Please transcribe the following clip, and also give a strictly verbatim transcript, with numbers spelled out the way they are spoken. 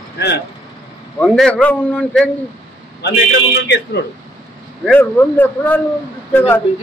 ఆ. వంద ఎకరం ఉన్నంటే వంద ఎకరం ఉన్నోడికి ఇస్తున్నాడు. రెండు ఎకరాలు ఇస్తే కాదు.